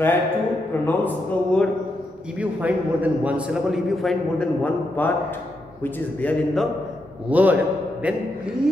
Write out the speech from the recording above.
Try to pronounce the word. If you find more than one syllable, if you find more than one part which is there in the word, then please.